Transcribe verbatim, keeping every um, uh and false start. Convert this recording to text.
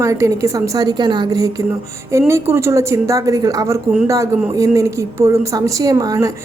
എനിക്ക് സംസാരിക്കാൻ ആഗ്രഹിക്കുന്നു. എന്നെക്കുറിച്ചുള്ള ചിന്താഗതികൾ അവർക്കുണ്ടാകുമോ എന്നെനിക്ക് ഇപ്പോഴും സംശയമാണ്.